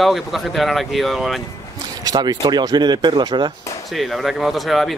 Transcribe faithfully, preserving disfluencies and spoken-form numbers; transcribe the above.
Que poca gente ganara aquí algo al año. Esta victoria os viene de perlas, ¿verdad? Sí, la verdad que nosotros era la vida.